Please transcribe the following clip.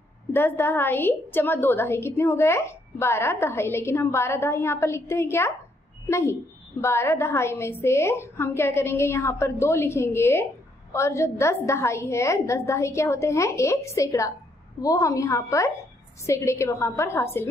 10 दहाई जमा 2 दहाई कितने हो गए? 12 दहाई। लेकिन हम 12 दहाई यहाँ पर लिखते हैं क्या? नहीं। 12 दहाई में से हम क्या करेंगे, यहाँ पर 2 लिखेंगे और जो 10 दहाई है, 10 दहाई क्या होते हैं? एक सैकड़ा, वो हम यहाँ पर सैकड़े के मकाम पर हासिल।